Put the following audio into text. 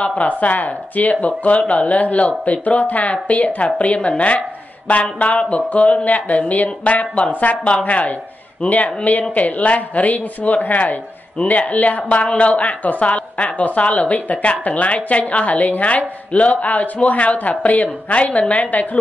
ប្រសើរ ជាបុគ្គលដ៏លើសលប់ ពីព្រោះថាពាក្យថាព្រាហ្មណៈបានដល់បុគ្គលអ្នកដែលមានបាបបន្សាត់បងហើយ អ្នកមានកិលេសរីងស្ងួតហើយ អ្នកលះបង់នៅអកុសលវិតកៈទាំងឡាយចេញអស់រលីងហើយ លោកឲ្យឈ្មោះហៅថាព្រាហ្មណ៍ហើយ។ មិនមែនតែខ្លួន